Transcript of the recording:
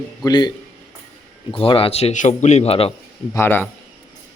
গুলি ঘর আছে, সবগুলি ভাড়া।